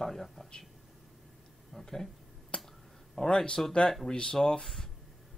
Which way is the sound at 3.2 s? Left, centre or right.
Left.